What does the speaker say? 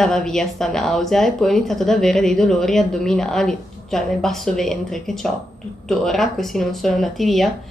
Andava via sta nausea e poi ho iniziato ad avere dei dolori addominali, cioè nel basso ventre, che ho tuttora, questi non sono andati via.